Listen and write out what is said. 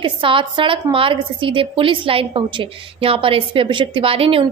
के साथ सड़क मार्ग से सीधे पुलिस लाइन पहुंचे। यहां पर एसपी अभिषेक तिवारी ने।